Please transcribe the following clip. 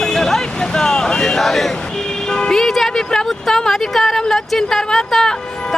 BJP ప్రభుత్వం అధికారంలో వచ్చిన తర్వాత.